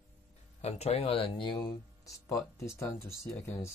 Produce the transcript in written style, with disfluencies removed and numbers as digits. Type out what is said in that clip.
I'm trying on a new spot this time to see I can